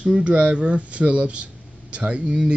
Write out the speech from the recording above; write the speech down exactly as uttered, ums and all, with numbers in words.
Screwdriver, Phillips, tighten the